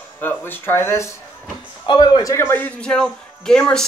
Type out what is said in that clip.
But let's try this. Oh, by the way, check out my YouTube channel, Gamer.